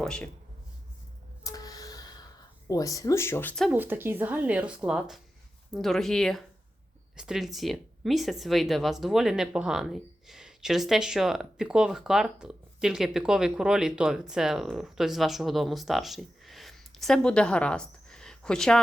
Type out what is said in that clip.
Гроші. Ось, ну що ж, це був такий загальний розклад, дорогі стрільці. Місяць вийде у вас доволі непоганий. Через те, що пікових карт, тільки піковий король, і то це хтось з вашого дому старший. Все буде гаразд. Хоча.